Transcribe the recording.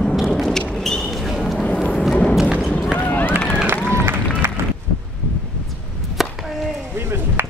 Oui, monsieur.